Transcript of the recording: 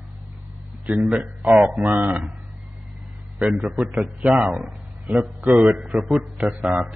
จึงได้ออกมา เป็นพระพุทธเจ้า แล้วเกิดพระพุทธศาส